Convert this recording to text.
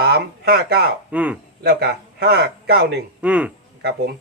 359 แล้วก็591 ครับผม